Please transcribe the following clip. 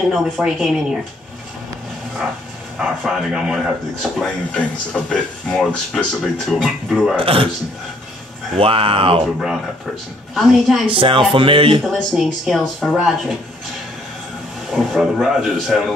Know before you came in here? I'm finding I'm going to have to explain things a bit more explicitly to a blue-eyed person. Wow. To a brown-eyed person. How many times sound familiar? The listening skills for Roger? Well, Brother Roger is having a